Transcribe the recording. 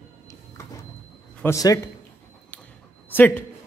First sit. Sit.